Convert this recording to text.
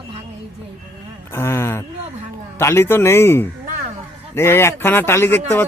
হ্যাঁ, টালি তো নেই, এই একখানা টালি দেখতে পাচ্ছি।